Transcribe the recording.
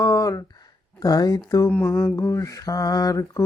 তাই তো মাগো সার।